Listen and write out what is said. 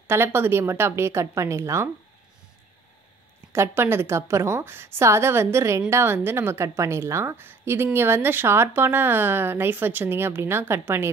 தலைப்பகுதியை மட்டும் அப்படியே கட் பண்ணிடலாம். கட் பண்ணதுக்கப்புறம் ஸோ அதை வந்து ரெண்டாக வந்து நம்ம கட் பண்ணிடலாம். இது இங்கே வந்து ஷார்ப்பான நைஃப் வச்சுருந்தீங்க அப்படின்னா கட் பண்ணி.